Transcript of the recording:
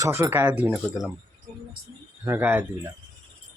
সবসময় গায়ে দিবি না, কই দিলাম, হ্যাঁ, গায়ে দিবি না।